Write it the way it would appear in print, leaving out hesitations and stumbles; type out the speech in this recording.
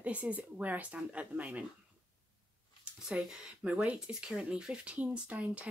This is where I stand at the moment. So my weight is currently 15 stone 10.